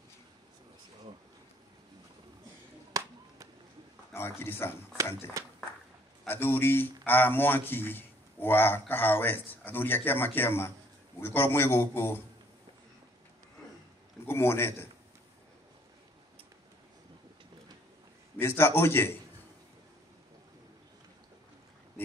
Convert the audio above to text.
Na wakili sana, asante. Athuri a mwaki wa Kahawa West, athuri a kĩama mũgĩkorwo mwĩ gũkũ ngũmuonete. Mr. OJ.